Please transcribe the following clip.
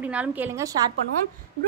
அப்படின்னாலும் கேளுங்க, ஷேர் பண்ணுவோம்.